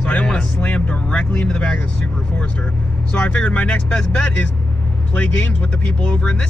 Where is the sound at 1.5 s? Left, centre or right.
Centre.